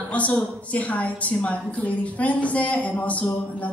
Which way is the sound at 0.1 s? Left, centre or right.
Left.